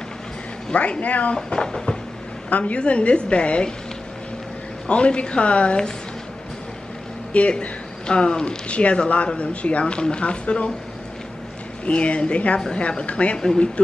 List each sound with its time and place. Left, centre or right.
0.7 s speech: left
1.3 s speech: left
2.5 s speech: left
4.8 s speech: left
7.3 s speech: left
11.8 s speech: left
12.5 s speech: centre
12.8 s speech: left